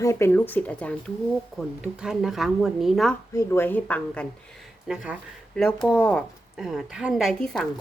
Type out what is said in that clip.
ให้เป็นลูกศิษย์อาจารย์ทุกคนทุกท่านนะคะ งวดนี้เนาะให้รวยให้ปังกัน นะคะ แล้วก็ ท่านใดที่สั่ง